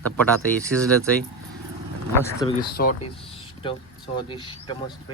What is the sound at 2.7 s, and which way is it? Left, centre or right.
Speech, left.